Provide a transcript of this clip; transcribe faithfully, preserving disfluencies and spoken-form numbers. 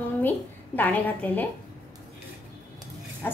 मी दाणे घातलेले.